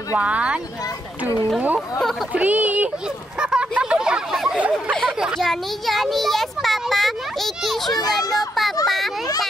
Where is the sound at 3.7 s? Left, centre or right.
Centre.